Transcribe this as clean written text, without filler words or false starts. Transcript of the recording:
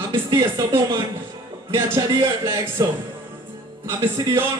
I stay so woman, me I try the earth like so. I me see the old.